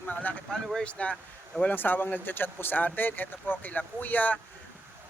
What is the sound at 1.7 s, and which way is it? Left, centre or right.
Speech, left.